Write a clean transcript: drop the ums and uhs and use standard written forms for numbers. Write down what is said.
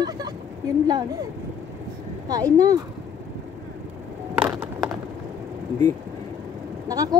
Yun lang. Kain na. Hindi. Nakakuha.